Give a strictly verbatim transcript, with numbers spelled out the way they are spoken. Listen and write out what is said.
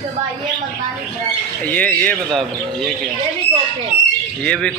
ये ये ये बता, ये क्या? ये भी कोकटेल। ये भी।